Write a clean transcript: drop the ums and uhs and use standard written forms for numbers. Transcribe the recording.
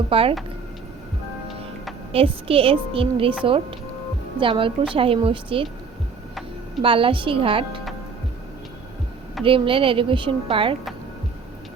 Park, SKS Inn Resort, Jamalpur Shahi Masjid, Balashi Ghat, Dreamland Education Park.